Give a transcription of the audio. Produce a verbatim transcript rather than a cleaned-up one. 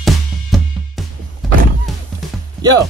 Yo.